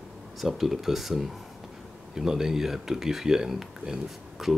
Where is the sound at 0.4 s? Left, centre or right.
Centre.